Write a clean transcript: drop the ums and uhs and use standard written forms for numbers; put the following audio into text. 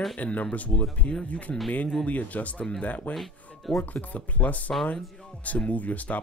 And numbers will appear. You can manually adjust them that way, or click the plus sign to move your stop.